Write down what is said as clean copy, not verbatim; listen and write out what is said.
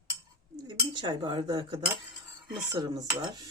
Bir çay bardağı kadar mısırımız var.